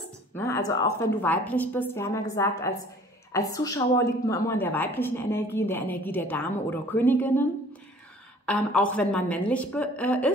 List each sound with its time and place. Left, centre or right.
0.3 s a woman's voice: centre
8.5 s a woman's voice: centre